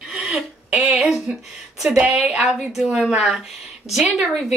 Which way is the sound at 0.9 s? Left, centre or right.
Centre.